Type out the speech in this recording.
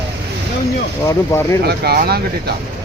അതും പറഞ്ഞിരുന്നു. കാണാൻ കിട്ടിട്ടാ.